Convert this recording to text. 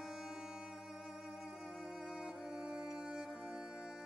(no speech)